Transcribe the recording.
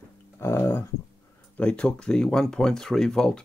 They took the 1.3 volt